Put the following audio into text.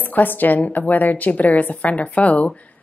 This question of whether Jupiter is a friend or foe